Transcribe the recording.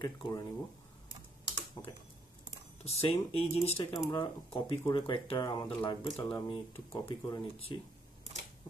করে নিব। ওকে, তো সেম এই জিনিসটাকে আমরা কপি করে কয়েকটা আমাদের লাগবে, তাহলে আমি একটু কপি করে নিচ্ছি।